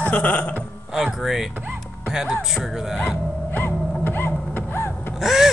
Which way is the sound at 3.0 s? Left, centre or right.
Left.